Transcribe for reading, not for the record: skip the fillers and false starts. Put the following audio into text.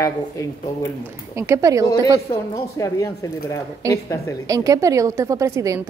En todo el mundo. ¿En qué periodo usted fue? Por eso no se habían celebrado estas elecciones. ¿En qué periodo usted fue presidente?